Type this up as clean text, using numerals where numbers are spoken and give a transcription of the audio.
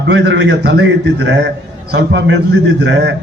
ಅಡ್ವೈಸರ್ಗಳಿಗೆ ತಲೆ ಇದ್ದಿದ್ರೆ, ಸ್ವಲ್ಪ ಮೆದುಳಿದ್ದಿದ್ರೆ.